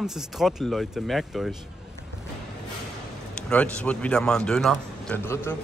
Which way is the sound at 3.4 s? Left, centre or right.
Centre.